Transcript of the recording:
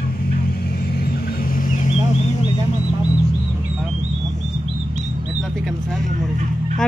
En Estados Unidos le llaman pavos, pavos, pavos. Ahí platícanos algo, Morecito. A